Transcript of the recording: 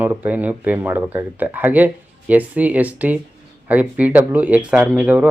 ರೂಪಾಯಿ ನೀವು ಪೇ ಮಾಡಬೇಕಾಗುತ್ತೆ. ಹಾಗೆ SC, ST, ಹಾಗೆ PW, X ಆರ್ಮಿದವರು.